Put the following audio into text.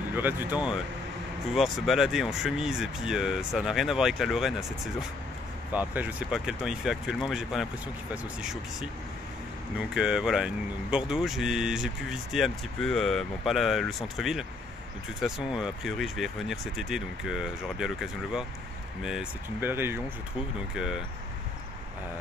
Le reste du temps, pouvoir se balader en chemise, et puis ça n'a rien à voir avec la Lorraine à cette saison. Enfin après, je sais pas quel temps il fait actuellement, mais j'ai pas l'impression qu'il fasse aussi chaud qu'ici. Donc voilà, Bordeaux, j'ai pu visiter un petit peu, bon pas le centre-ville. De toute façon, a priori, je vais y revenir cet été, donc j'aurai bien l'occasion de le voir. Mais c'est une belle région, je trouve, donc.